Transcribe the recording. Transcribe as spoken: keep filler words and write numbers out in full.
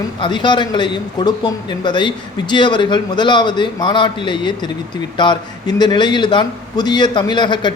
அதிகாரங்களையும் கொடுப்போம் என்பதை விஜய் அவர்கள் முதலாவது மாநாட்டிலேயே தெரிவித்துவிட்டார். இந்த நிலையில்தான் புதிய தமிழக.